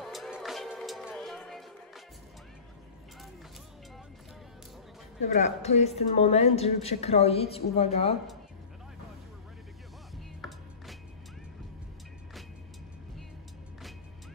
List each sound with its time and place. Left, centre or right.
0.0 s music: centre
5.2 s a woman's voice: centre
10.1 s music: centre